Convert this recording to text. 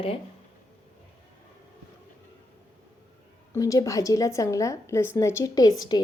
आहे, म्हणजे भाजीला चांगला लसणाची टेस्ट.